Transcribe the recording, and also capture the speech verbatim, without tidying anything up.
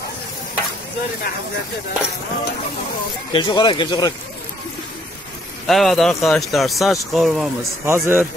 Gelecek olarak, gelecek olarak. Evet arkadaşlar, saç kavurmamız hazır.